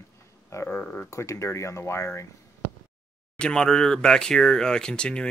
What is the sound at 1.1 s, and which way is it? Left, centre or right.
Speech, left.